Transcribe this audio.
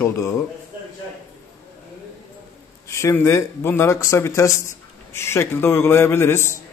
Olduğu. Şimdi bunlara kısa bir test şu şekilde uygulayabiliriz.